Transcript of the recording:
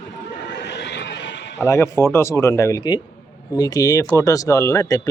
అలాగే ఫొటోస్ కూడా ఉన్నాయి వీళ్ళకి. మీకు ఏ ఫొటోస్ కావాలన్నా తెప్పి.